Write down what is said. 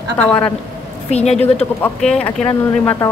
Tawaran fee-nya juga cukup oke, akhirnya menerima.